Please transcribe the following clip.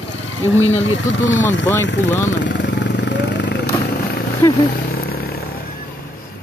E os meninos ali tudo tomando banho, pulando aí.